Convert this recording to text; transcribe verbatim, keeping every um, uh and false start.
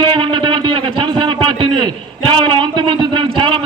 ఉన్నటువంటి యొక్క జనసేన పార్టీని కేవలం అంతమొందించడానికి చాలా.